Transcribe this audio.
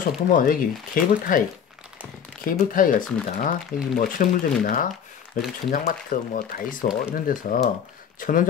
소품은 여기 케이블 타이가 있습니다. 여기 뭐 철물점이나 요즘 전장마트, 뭐 다이소 이런 데서 1,000원.